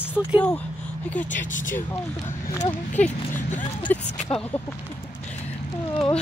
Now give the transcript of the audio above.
Look, no, I got touched too. Oh, God, no, okay. Let's go. Oh.